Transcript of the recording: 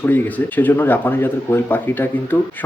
ছড়িয়ে গেছে। সেজন্য জাপানি জাতের কোয়েল পাখিটা কিন্তু।